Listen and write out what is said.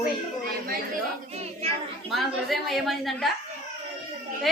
మన హృదయం ఏమైందంట?